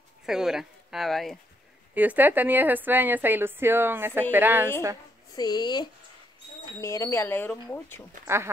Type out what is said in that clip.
¿Segura? Sí. Ah, vaya. ¿Y usted tenía ese sueño, esa ilusión, esa esperanza? Sí. Mire, me alegro mucho. Ajá.